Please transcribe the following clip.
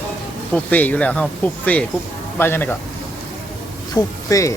บุฟเฟ่ต์อยู่แล้วเฮา บุฟเฟ่ต์ ว่าจั่งใดก็ บุฟเฟ่ต์